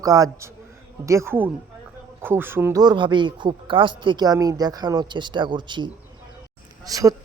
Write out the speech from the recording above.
কাজ। দেখুন, খুব সুন্দরভাবে খুব কাছ থেকে আমি দেখানোর চেষ্টা করছি। সত্যি।